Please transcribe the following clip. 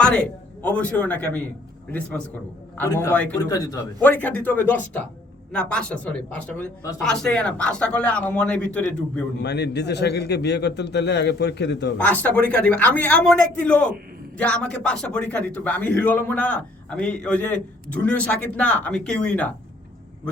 পারে অবশ্যই ওনাকে আমি রেসপন্স করবো। আর মোবাইল পরীক্ষা দিতে হবে। পরীক্ষা দিতে হবে 10টা না 5টা, সরি 5টা করে, 5টাই না, 5টা করলে আমার মনের ভিতরে ঢুকবে উনি। মানে ডিজে শাকিলকে বিয়ে করতে হলে তাহলে আগে পরীক্ষা দিতে হবে। 5টা পরীক্ষা দিবে। আমি এমন একটি লোক যে আমাকে 5টা পরীক্ষা দিতে হবে। আমি হিরো আলম না, আমি ওই যে জুনিয়র সাকিব না, আমি কেউই না।